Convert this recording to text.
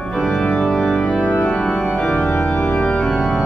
(no speech)